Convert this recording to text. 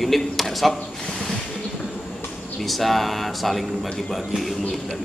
Unit airsoft bisa saling bagi-bagi ilmu dan